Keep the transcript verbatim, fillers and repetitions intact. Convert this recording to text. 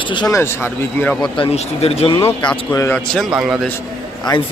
স্টেশনে সার্বিক নিরাপত্তা নিশ্চিতের জন্য কাজ করে যাচ্ছেন বাংলাদেশ আইন।